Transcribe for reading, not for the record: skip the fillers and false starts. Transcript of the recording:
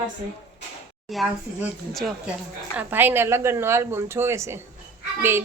આવશે જોજે. જો આ ભાઈના લગ્નનો આલ્બમ જોવે છે બે.